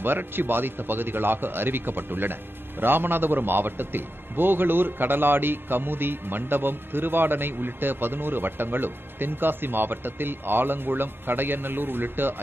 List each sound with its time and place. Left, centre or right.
0.0 s a man's voice: right